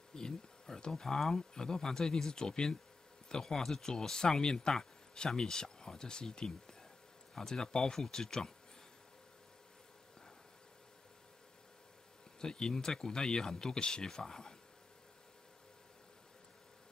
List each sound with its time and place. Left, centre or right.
0.1 s a sound: centre
1.0 s speech: centre
12.4 s speech: centre